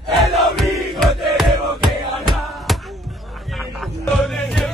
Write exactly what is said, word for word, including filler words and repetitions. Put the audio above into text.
El domingo tenemos que ganar.